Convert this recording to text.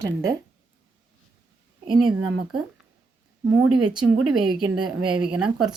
ഉണ്ട്. ഇനി ഇത് നമുക്ക് മൂടി വെച്ചും കൂടി വേവിക്കണം. കുറച്ച്.